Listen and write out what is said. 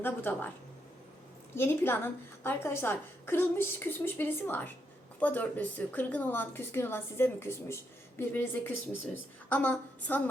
Bu da var. Yeni planın arkadaşlar, kırılmış, küsmüş birisi var. Kupa dörtlüsü, kırgın olan, küskün olan size mi küsmüş? Birbirinize küsmüşsünüz. Ama sanmayın.